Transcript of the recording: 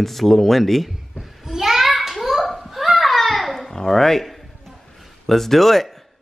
It's a little windy. Yeah. Woo-hoo! All right, let's do it.